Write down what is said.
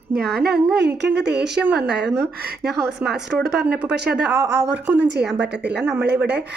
എനിക്കങ്ങ് ദേഷ്യം വന്നായിരുന്നു. ഞാൻ ഹൗസ് മാസ്റ്ററോട് പറഞ്ഞപ്പോൾ പക്ഷേ അത് അവർക്കൊന്നും ചെയ്യാൻ പറ്റത്തില്ല, നമ്മളിവിടെ.